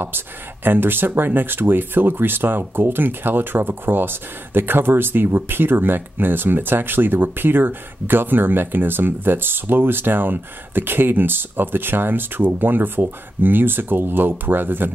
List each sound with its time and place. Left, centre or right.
0.7 s speech: right